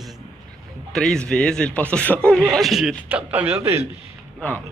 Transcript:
Três vezes, ele passou só uma, gente. Tá o cabelo dele. Não.